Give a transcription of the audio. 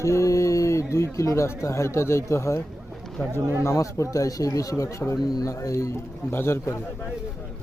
সে 2 kilo রাস্তা হাইটা যাইতে হয়, তার জন্য নামাজ পড়তে আইসে বেশিরভাগ সবাই এই বাজার করে।